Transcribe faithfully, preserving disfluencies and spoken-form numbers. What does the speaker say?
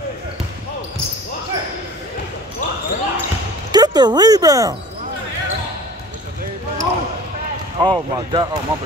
Get the rebound. Oh, my God. Oh, my bad.